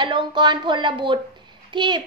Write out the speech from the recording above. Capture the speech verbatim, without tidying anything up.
อลงกรณ์พลบุตรที่